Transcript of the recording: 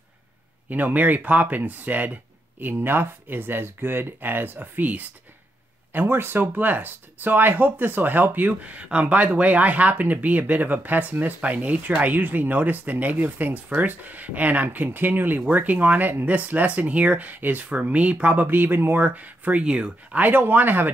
You know, Mary Poppins said, enough is as good as a feast. And we're so blessed. So I hope this will help you. By the way, I happen to be a bit of a pessimist by nature. I usually notice the negative things first, and I'm continually working on it. And this lesson here is for me, probably even more for you. I don't want to have a